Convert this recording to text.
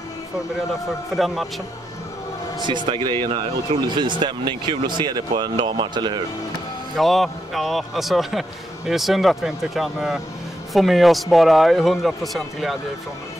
Förbereda för den matchen. Sista grejen här, otroligt fin stämning, kul att se det på en dammatch, eller hur? Ja, alltså det är synd att vi inte kan få med oss bara 100% glädje ifrån.